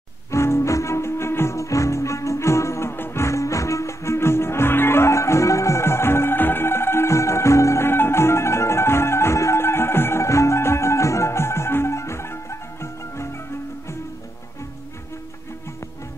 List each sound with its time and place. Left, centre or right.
0.3 s music: left